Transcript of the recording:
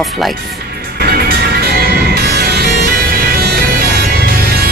Of life.